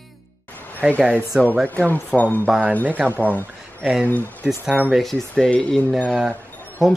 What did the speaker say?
Hey guys, so welcome from Ban Mae Kampong, and this time we actually stay in a home.